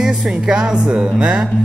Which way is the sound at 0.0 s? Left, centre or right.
Centre.